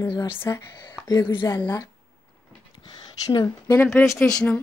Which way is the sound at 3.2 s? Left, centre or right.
Left.